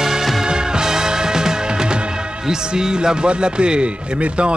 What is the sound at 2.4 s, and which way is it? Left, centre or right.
Speech, right.